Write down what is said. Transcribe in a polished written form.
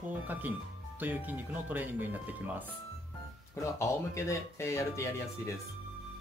口下筋という筋肉のトレーニングになってきます。これは仰向けでやるとやりやすいです。